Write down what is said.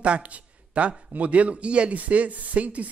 Contact, tá? O modelo ILC 150.